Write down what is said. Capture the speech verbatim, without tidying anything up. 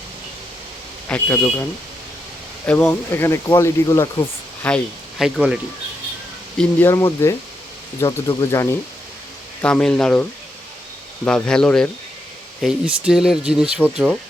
একটা দোকান এবং এখানে কোয়ালিটিগুলো খুব high high quality. ইন্ডিয়ার মধ্যে যতটুকু জানি তামিলনাড়ুর বা ভেলোরের এই স্টিলের জিনিসপত্র।